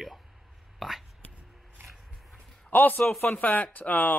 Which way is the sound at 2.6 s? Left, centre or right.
Left.